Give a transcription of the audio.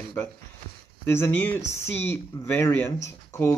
But there's a new C variant called